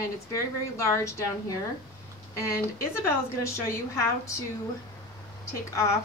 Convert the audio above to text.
And it's very, very large down here. And Isabel is going to show you how to take off.